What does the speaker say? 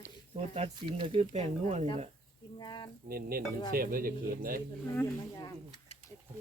ตัวตัดสินก็คือแป้งนัวนี่แหละ ทีมงาน เน้นๆ มันแซ่บเลยจะเขินนะ เพิ่นมาเยี่ยมมายาม FC.